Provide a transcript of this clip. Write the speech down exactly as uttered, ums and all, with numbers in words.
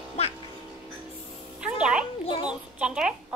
성별, it means gender.